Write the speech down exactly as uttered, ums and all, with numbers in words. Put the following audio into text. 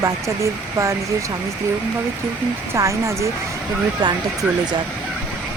বাচ্চাদের বা নিজের স্বামী স্ত্রী এরকমভাবে কেউ কিন্তু চায় না যে এভাবে প্রাণটা চলে যাক।